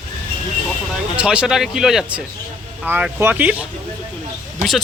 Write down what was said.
600 টাকা কিলো যাচ্ছে। আর খোয়া ক্ষীর 200।